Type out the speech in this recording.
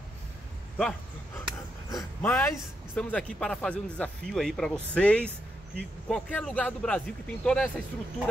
Tá? Mas estamos aqui para fazer um desafio aí para vocês, que qualquer lugar do Brasil que tem toda essa estrutura.